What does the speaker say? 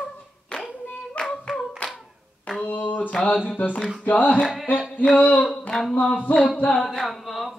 क्यने मफुत। ओ, छ जितः सिक्क हे यः, न्ह्याम्ह फुत, न्ह्याम्ह